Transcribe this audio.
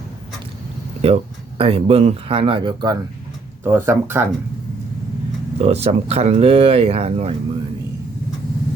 เดี๋ยวไอ้เบิ่งฮานอยไปก่อน ตัวสำคัญ ตัวสำคัญเลยฮานอยมื้อนี้